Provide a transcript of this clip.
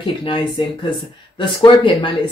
Recognizing, because the Scorpion man is